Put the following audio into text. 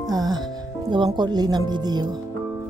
Gawan ko ulit ng video.